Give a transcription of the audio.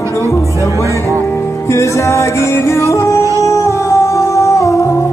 Lose and win, 'cause I give you all.